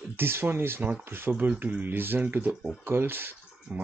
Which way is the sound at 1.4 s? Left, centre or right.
Right.